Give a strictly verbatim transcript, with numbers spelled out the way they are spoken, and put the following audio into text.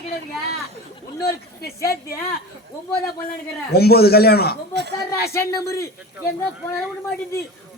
கிடையாதுங்க. இன்னொரு கல்யாணம் சேர்த்து ஒன்பதா பண்ணலான்னு. ஒன்பது கல்யாணம். ஒன்பது தான் ரேஷன் நம்பரு. எங்க போனாலும் விட மாட்டேங்குது.